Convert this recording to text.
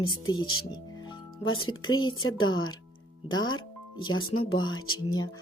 Містичні. У вас відкриється дар, дар яснобачення.